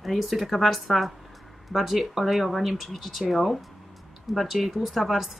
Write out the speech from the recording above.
Jest tutaj taka warstwa bardziej olejowa, nie wiem, czy widzicie ją. Bardziej tłusta warstwa.